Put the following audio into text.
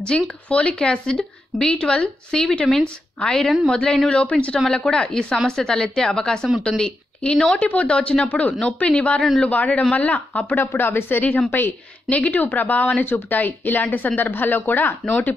Zinc, folic acid, B12, C vitamins, iron మొదలైనవి లోపించడం వల్ల కూడా ఈ సమస్య తలెత్తే అవకాశం ఉంటుంది. ఈ నోటిపూత వచ్చినప్పుడు నొప్పి నివారణలు వాడడం వల్ల అప్పుడప్పుడు అవి శరీరంపై నెగిటివ్ ప్రభావాన్ని చూపుతాయి. ఇలాంటి సందర్భాల్లో కూడా నోటి